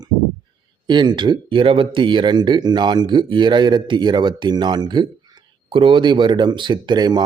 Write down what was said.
இன்று 22/4/2024 குரோதி வருடம் சித்திரை.